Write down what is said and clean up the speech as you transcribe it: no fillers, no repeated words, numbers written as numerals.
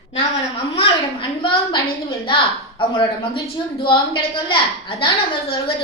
நாம நம்ம அம்மாவிடம் அன்பாகவும் பணிந்தும் இருந்தா அவங்களோட மகிழ்ச்சியும் துவாவும் கிடைக்கும்ல. அதான் நம்ம சொர்க்கத்துக்கு.